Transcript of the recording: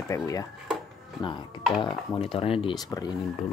CPU ya. Nah, kita monitornya di seperti ini dulu.